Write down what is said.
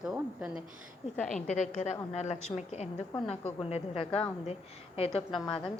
ఉంటుంది. ఇక ఇంటి దగ్గర ఉన్న లక్ష్మికి ఎందుకో నాకు గుండె దడగా ఉంది, ఏదో ప్రమాదం.